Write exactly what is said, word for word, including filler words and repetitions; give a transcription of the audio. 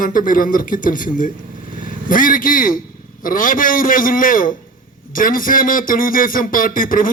అంటే మీరందరికీ తెలిసిందే. వీరికి రాబోయే రోజుల్లో జనసేన, తెలుగుదేశం పార్టీ ప్రభుత్వం.